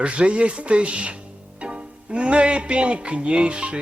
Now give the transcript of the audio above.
Że jesteś najpiękniejszy.